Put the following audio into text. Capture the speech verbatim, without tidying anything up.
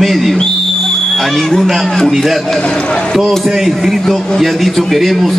Medio, a ninguna unidad. Todos se han inscrito y han dicho queremos.